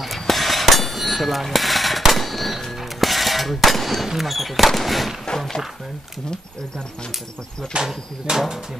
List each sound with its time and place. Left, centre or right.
0.0 s a sound: centre
4.1 s speech: centre
7.7 s speech: centre